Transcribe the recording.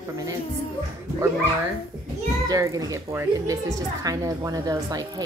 4 minutes or more, they're gonna get bored. And this is just kind of one of those like, hey,